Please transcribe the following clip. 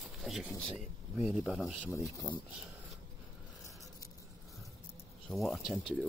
As you can see, really bad on some of these plants. So what I tend to do